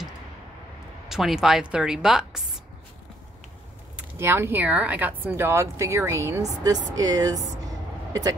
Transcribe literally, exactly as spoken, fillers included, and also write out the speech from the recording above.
twenty-five, thirty bucks. Down here, I got some dog figurines. This is, it's a